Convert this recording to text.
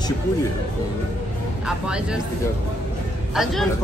Хачапури. Або аджарский. Аджарский.